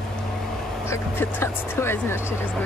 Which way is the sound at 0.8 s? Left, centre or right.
Centre.